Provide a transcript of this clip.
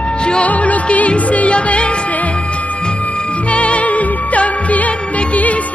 Yo lo quise y a veces él también me quiso.